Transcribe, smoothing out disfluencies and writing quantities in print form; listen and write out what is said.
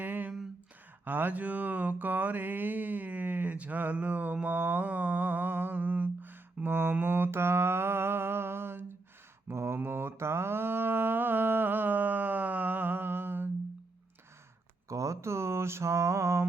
আজও করে ঝলমল মমতাজ, মমতাজ। কত।